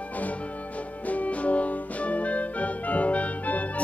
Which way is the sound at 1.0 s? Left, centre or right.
Left.